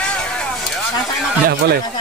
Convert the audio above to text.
Ya, boleh.